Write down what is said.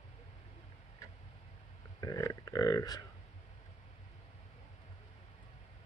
There it goes.